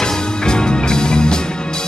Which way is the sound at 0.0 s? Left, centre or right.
Centre.